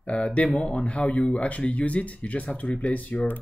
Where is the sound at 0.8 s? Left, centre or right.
Left.